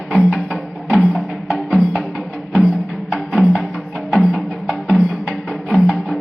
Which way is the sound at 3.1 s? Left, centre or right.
Centre.